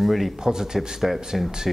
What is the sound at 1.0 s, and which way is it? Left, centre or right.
Speech, centre.